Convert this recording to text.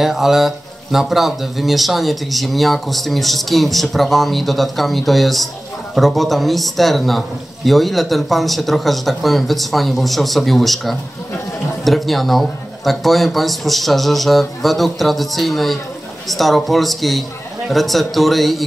Ale naprawdę wymieszanie tych ziemniaków z tymi wszystkimi przyprawami i dodatkami to jest robota misterna. I o ile ten pan się trochę, że tak powiem, wycwanił, bo wziął sobie łyżkę drewnianą, tak powiem Państwu szczerze, że według tradycyjnej staropolskiej receptury i